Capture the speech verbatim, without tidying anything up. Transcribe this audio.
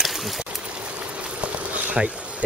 はい。